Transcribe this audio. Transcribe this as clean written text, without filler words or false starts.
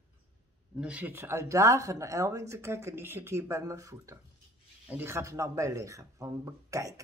En dan zit ze uitdagend naar Elwing te kijken en die zit hier bij mijn voeten. En die gaat er nou bij liggen, van bekijken.